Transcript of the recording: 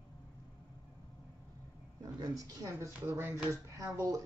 Young Guns canvas for the Rangers, Pavel